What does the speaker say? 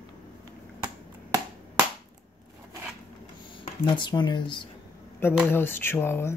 Next one is Beverly Hills Chihuahua.